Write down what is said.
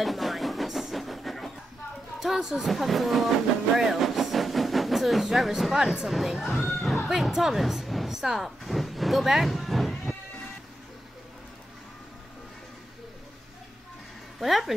Mines. Thomas was puffing along the rails until his driver spotted something. Wait, Thomas, stop. Go back. What happened?